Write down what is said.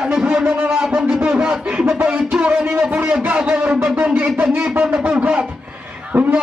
Ni hunong ang akong gibuhat. Napay itsura ni mapuri ang gabang aron bagong giitang ngipon na buhat. Unya.